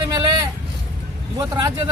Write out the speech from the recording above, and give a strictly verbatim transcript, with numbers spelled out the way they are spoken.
ಮೇಲೆ ಇವತ್ತು ರಾಜ್ಯದ.